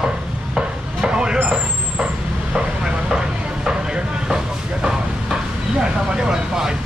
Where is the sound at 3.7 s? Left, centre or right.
Centre.